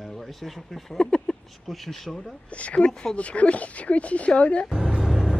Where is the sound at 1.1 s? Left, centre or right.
Centre.